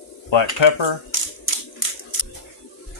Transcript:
Black pepper.